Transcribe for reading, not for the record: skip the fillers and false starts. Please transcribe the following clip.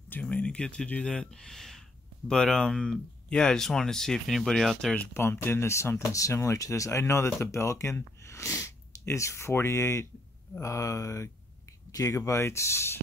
Didn't mean to get to do that. But yeah, I just wanted to see if anybody out there has bumped into something similar to this. I know that the Belkin is 48 gigabytes.